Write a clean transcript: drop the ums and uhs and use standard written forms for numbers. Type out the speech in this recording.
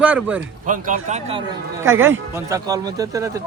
बर बर. Phone call काय? काय काय? कोणता कॉल म्हणते त्याला ते.